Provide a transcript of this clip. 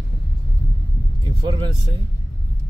Infórmense.